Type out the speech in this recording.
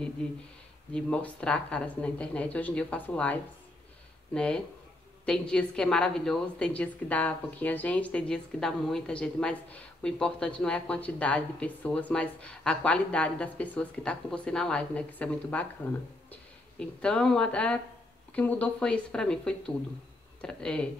De mostrar a cara assim na internet. Hoje em dia eu faço lives, né? Tem dias que é maravilhoso, tem dias que dá pouquinha gente, tem dias que dá muita gente, mas o importante não é a quantidade de pessoas, mas a qualidade das pessoas que tá com você na live, né? Que isso é muito bacana. Então, o que mudou foi isso pra mim, foi tudo.